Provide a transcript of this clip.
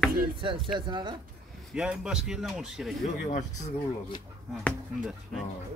Sen aga? Ya başka yerden vuruş gerek. Yo'q, yo'q, shu chizgi uriladi. Ha, unda.